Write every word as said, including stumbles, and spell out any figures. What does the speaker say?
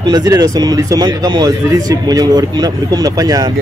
Kuna zile lesson mlisomanga kama wazirishi mwenye mlikuwa mnafanya.